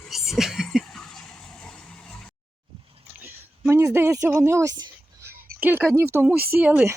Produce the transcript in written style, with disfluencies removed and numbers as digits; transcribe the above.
Мені здається, вони ось кілька днів тому сіяли.